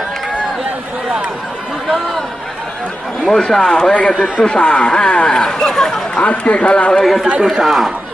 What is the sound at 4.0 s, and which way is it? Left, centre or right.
A man's voice, left.